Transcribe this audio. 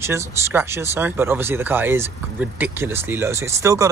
Scratches, sorry. But obviously the car is ridiculously low, so it's still got